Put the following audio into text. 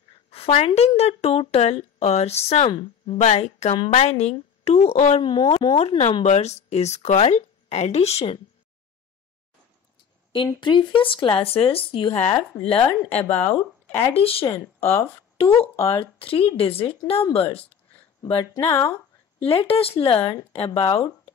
Finding the total or sum by combining two or more numbers is called addition. In previous classes, you have learned about addition of 2 or 3 digit numbers. But now, let us learn about